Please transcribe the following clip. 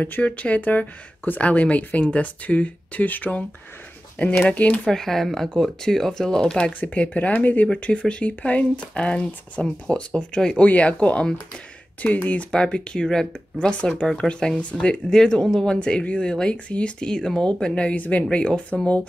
Mature cheddar, because Ali might find this too strong. And then again for him, I got two of the little bags of pepperami. They were 2 for £3, and some pots of joy. Oh yeah, I got him two of these barbecue rib Rustler burger things. They're the only ones that he really likes. He used to eat them all, but now he's went right off them all.